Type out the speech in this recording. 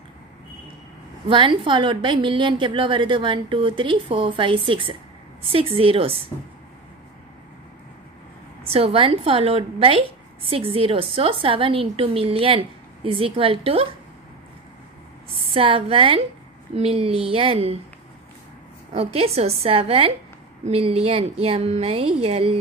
1 followed by மில்லியனுக்கு எவ்வளோ வருது? 1 2 3 4 5 6, 6 zeros. So 1 followed by 6 zeros. So 7 into million is equal to 7 million. Okay, so 7 million, M I L.